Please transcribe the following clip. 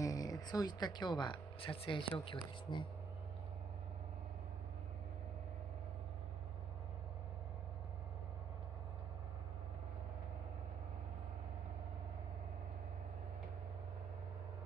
そういった今日は撮影状況ですね。